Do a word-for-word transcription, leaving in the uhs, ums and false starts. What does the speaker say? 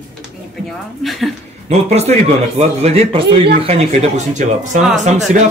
Не поняла. Ну вот простой ребенок владеет простой механикой, допустим, тела. Сам, сам А, ну да. себя.